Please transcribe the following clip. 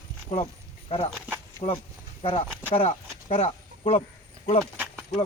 കുളം കര കുളം കര കര കര കുളം കുളം കുളം.